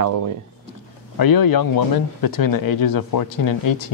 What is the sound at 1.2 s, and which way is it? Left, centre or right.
Speech, left.